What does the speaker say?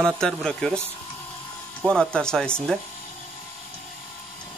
Anahtar bırakıyoruz. Bu anahtar sayesinde.